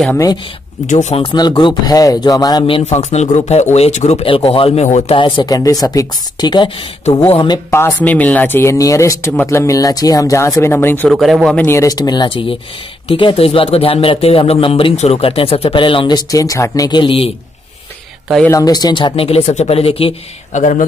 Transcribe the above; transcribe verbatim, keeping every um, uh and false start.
हमें जो functional group है, जो हमारा main functional group है O H group alcohol में होता है सेकेंडरी सफिक्स, ठीक है, तो वो हमें पास में मिलना चाहिए, नियरेस्ट मतलब मिलना चाहिए। हम जहां से भी नंबरिंग शुरू करें वो हमें नियरेस्ट मिलना चाहिए, ठीक है। तो इस बात को ध्यान में रखते हुए हम लोग नंबरिंग शुरू करते हैं सबसे पहले लॉन्गेस्ट चेन छांटने के लिए। तो आइए लॉन्गेस्ट चेन छांटने के लिए सबसे पहले देखिए, अगर हम लोग।